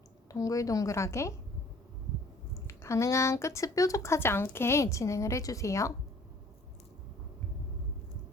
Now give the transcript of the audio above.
동글동글하게 가능한 끝이 뾰족하지 않게 진행을 해주세요.